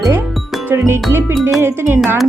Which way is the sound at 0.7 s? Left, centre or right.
Right.